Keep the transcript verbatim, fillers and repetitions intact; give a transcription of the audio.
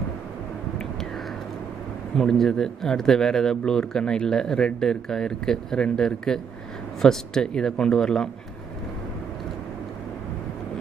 முடிஞ்சது. அடுத்து வேறு ஏதாவது ப்ளூ இருக்கான்னா இல்லை. ரெட்டு இருக்கா? இருக்குது. ரெண்டு இருக்குது. ஃபஸ்ட்டு இதை கொண்டு வரலாம்.